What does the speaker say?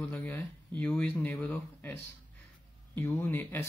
बोला गया है U is neighbour of S, U S।